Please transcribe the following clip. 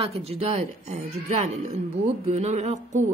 جدران الأنبوب بنوعه.